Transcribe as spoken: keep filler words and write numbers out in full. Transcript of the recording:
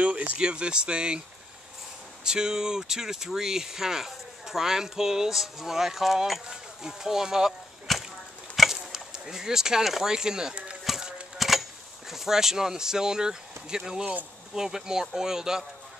Is give this thing two, two to three kind of prime pulls is what I call them. You pull them up, and you're just kind of breaking the, the compression on the cylinder, getting a little, little bit more oiled up.